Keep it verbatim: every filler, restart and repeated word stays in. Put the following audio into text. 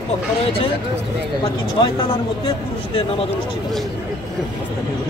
কক্ষ রয়েছে, বাকি ছয় তলার মধ্যে পুরুষদের নামাজ অনুষ্ঠিত হয়।